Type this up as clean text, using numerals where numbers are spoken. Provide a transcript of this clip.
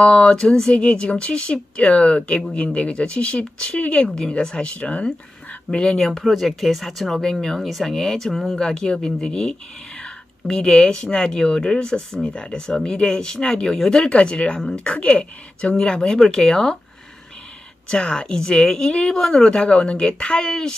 전 세계 지금 70개국인데, 그죠? 77개국입니다, 사실은. 밀레니엄 프로젝트에 4,500명 이상의 전문가 기업인들이 미래 시나리오를 썼습니다. 그래서 미래 시나리오 8가지를 한번 크게 정리를 한번 해볼게요. 자, 이제 1번으로 다가오는 게.